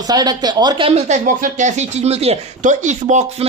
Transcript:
Side रखते हैं। और क्या मिलता है इस बॉक्स में, कैसी चीज मिलती है? तो इस बॉक्स में।